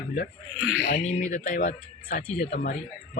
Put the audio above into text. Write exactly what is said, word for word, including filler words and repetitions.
Regular. અનિયમિત હતા એ વાત સાચી છે તમારી.